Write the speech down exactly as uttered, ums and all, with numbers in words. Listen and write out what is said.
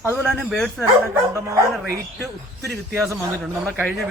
അതുപോലെ തന്നെ ബേഡ്സിനെല്ലാം കണ്ടമാനം റേറ്റ് ഒത്തിരി വ്യത്യാസം വന്നിട്ടുണ്ട്. നമ്മുടെ കഴിഞ്ഞ.